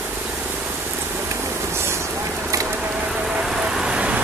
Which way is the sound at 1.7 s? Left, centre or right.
Right.